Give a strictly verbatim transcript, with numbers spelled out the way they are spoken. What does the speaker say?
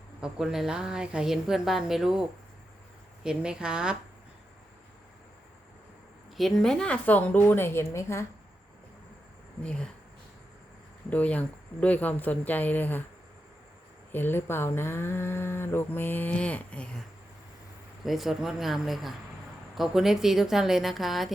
ขอบคุณหลายๆค่ะ เห็นเพื่อนบ้านไหมลูก เห็นไหมครับ เห็นไหมน่ะส่องดูเนี่ยเห็นไหมคะ นี่ค่ะ ดูอย่างด้วยความสนใจเลยค่ะ เห็นหรือเปล่านะ ลูกแม่นี่ค่ะ สวยสดงดงามเลยค่ะ ขอบคุณ เอฟ ซี ทุกท่านเลยนะคะ